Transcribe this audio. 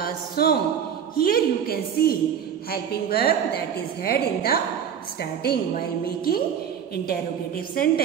Song. Here you can see helping verb, that is had, in the starting while making interrogative sentence.